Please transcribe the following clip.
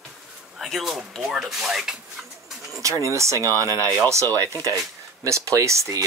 I get a little bored of like turning this thing on, and I think I misplaced the